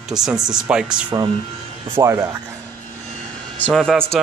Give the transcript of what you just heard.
to sense the spikes from the flyback. So now that that's done,